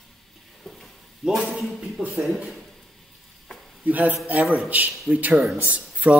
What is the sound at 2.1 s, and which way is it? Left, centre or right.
Speech, centre.